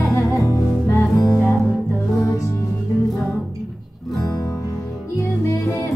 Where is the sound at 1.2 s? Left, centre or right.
Centre.